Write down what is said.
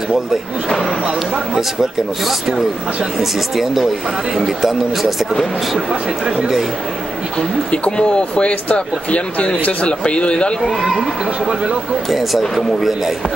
Bolde. Ese fue el que nos estuvo insistiendo y invitándonos hasta que fuimos un día ahí. ¿Y cómo fue esta? Porque ya no tienen ustedes el apellido Hidalgo. ¿Quién sabe cómo viene ahí?